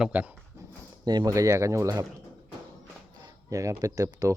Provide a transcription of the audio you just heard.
นำกัน นี่มันก็แยกกันอยู่แล้วครับ แยกกันไปเติบโต